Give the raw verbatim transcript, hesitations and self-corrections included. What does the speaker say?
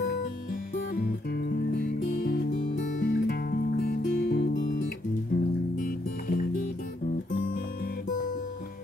(no speech)